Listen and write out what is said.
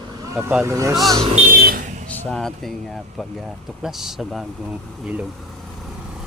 Ka-followers sa ating pagtuklas sa bagong ilog.